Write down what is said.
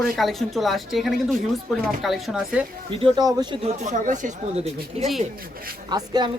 Collection চলে আসছে। এখানে কিন্তু হিউজ পরিমাণ কালেকশন আছে। ভিডিওটা অবশ্যই ধৈর্য সহকারে শেষ পর্যন্ত দেখবেন, ঠিক আছে? আজকে আমি।